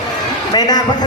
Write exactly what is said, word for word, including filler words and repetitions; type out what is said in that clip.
แม่นาคพัฒ